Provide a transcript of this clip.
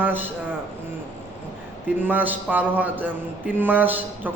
3 মাস পার হওয়া, 3 মাস।